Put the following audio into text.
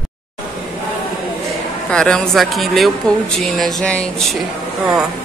Paramos aqui em Leopoldina, gente. Ó.